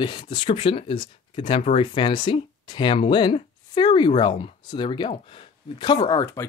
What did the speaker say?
The description is contemporary fantasy, Tamlin, Fairy Realm. So there we go. The cover art by